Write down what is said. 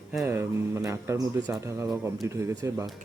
হ্যাঁ, মানে 8টার মধ্যে চা টা খাওয়া কমপ্লিট হয়ে গেছে। বাকি।